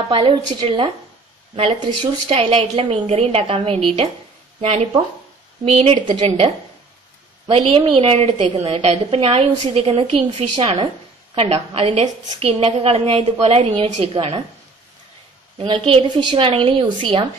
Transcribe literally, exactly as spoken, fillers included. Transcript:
പാൽ ഒഴിച്ചിട്ടുള്ള നല്ല തൃശ്ശൂർ സ്റ്റൈലായിട്ടുള്ള മീൻകറി ഉണ്ടാക്കാൻ വേണ്ടിയിട്ട് ഞാനിപ്പോൾ മീൻ എടുത്തിട്ടുണ്ട്. വലിയ മീനാണ് എടുത്തേക്കുന്നത് കേട്ടോ. ഇതിപ്പോൾ ഞാൻ യൂസ് ചെയ്തേക്കുന്നത് കിങ് ഫിഷ് ആണ്. കണ്ടോ, അതിന്റെ സ്കിന്നൊക്കെ കളഞ്ഞാൽ ഇതുപോലെ അരിഞ്ഞു വെച്ചേക്കുകയാണ്. നിങ്ങൾക്ക് ഏത് ഫിഷ് വേണമെങ്കിലും യൂസ് ചെയ്യാം.